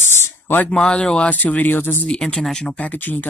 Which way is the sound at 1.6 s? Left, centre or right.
Left.